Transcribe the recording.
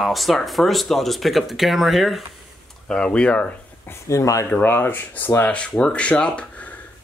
I'll start first. I'll just pick up the camera here. We are in my garage slash workshop.